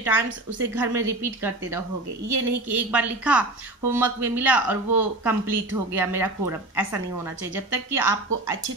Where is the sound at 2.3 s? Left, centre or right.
Right.